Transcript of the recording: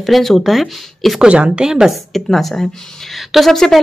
Difference होता है इसको जानते हैं, बस इतना सा है। तो सबसे पहले